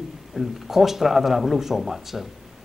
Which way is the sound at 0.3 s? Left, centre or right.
Centre.